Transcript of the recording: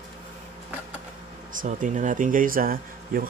So, tingnan natin guys ha, yung